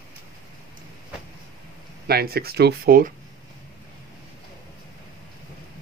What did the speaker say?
9624.